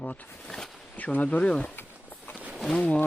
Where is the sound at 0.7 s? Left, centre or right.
Centre.